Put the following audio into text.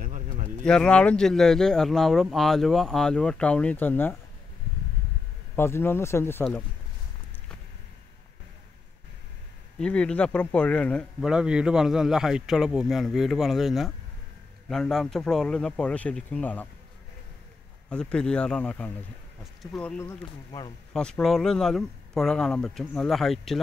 എറണാകുളം ജില്ലയിൽ എറണാകുളം ആലുവ ടൗണിൽ തന്നെ 11 സെൻറ്റ് സ്ഥലം. ഈ വീടിന്റെ അപ്പുറം പുഴയാണ്. ഇവിടെ വീട് പണിത് നല്ല ഹൈറ്റുള്ള ഭൂമിയാണ്. വീട് പണിത് കഴിഞ്ഞാൽ രണ്ടാമത്തെ ഫ്ലോറിൽ നിന്ന് പുഴ ശരിക്കും കാണാം. അത് പെരിയാറാണ് കാണുന്നത്. ഫസ്റ്റ് ഫ്ലോറിൽ നിന്ന് കിട്ടും വേണം. ഫസ്റ്റ് ഫ്ലോറിൽ നിന്നാലും പുഴ കാണാൻ പറ്റും. നല്ല ഹൈറ്റിലാണ്.